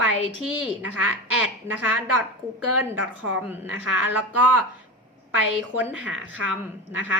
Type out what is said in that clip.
ไปที่นะคะ ad นะคะ .google.com นะคะ แล้วก็ ไปค้นหาคำนะคะ